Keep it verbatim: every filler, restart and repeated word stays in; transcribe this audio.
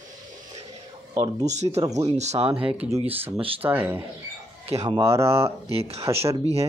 और दूसरी तरफ वो इंसान है कि जो ये समझता है कि हमारा एक हशर भी है।